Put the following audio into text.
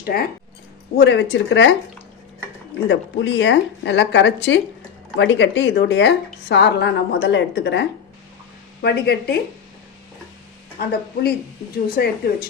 ஊற வச்சிருக்கிற இந்த புளியை நல்லா கரைச்சி வடிகட்டி இதோடைய சாரெலாம் நான் முதல்ல எடுத்துக்கிறேன். வடிகட்டி அந்த புளி ஜூஸை எடுத்து வச்சு.